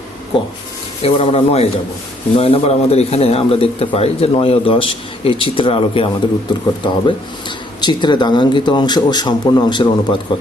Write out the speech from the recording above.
ক। এবার আমরা 9-এ যাব। 9 নম্বর আমাদের এখানে আমরা দেখতে পাই যে 9 ও 10 এই চিত্রের আলোকে আমাদের উত্তর করতে হবে। চিত্রে দাগাঙ্কিত অংশ ও সম্পূর্ণ অংশের অনুপাত কত?